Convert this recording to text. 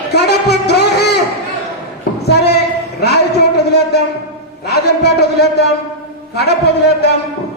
కడప ద్రోహి. సరే, రాయచోటి వదిలేద్దాం, రాజంపేట వదిలేద్దాం, కడప వదిలేద్దాం.